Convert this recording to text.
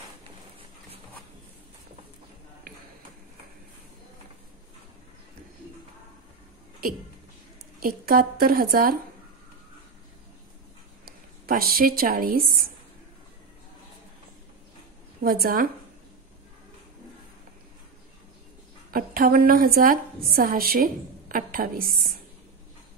71,540 वजा 58,628.